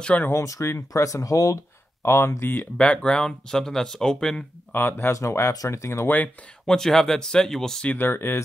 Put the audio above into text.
Once you're on your home screen, press and hold on the background, something that's open, that has no apps or anything in the way. Once you have that set, you will see there is